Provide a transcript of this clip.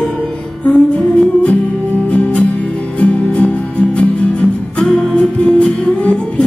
I want more. I wanna be where the